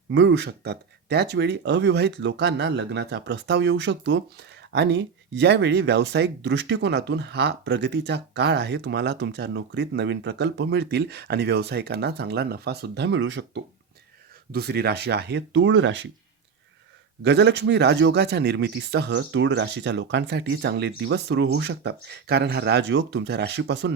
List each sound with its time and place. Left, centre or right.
0.1 s speech: right
17.2 s speech: right